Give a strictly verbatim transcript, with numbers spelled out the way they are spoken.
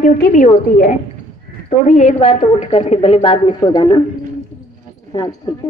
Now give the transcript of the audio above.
Duty भी होती है तो भी एक बार तो उठकर फिर भले बाद में सो जाना। हाँ ठीक है।